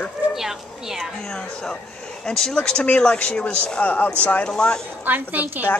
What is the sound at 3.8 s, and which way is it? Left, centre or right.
Speech, left.